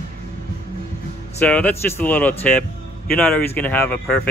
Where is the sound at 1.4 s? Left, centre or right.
Centre.